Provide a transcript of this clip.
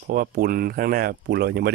เพราะว่าปูนข้างหน้าปูนเรายังไม่